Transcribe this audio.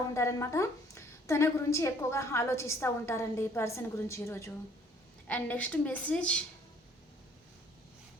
ఉంటారనమాట. తన గురించి ఎక్కువగా ఆలోచిస్తూ ఉంటారండి ఈ పర్సన్ గురించి ఈరోజు. And next message.